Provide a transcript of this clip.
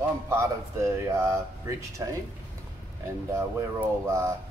I'm part of the bridge team, and we're all